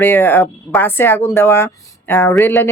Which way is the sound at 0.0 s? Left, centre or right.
Centre.